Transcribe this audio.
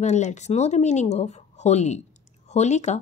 Let's know the meaning of Holi. Holi का।